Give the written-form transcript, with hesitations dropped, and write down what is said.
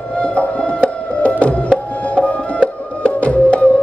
(no speech)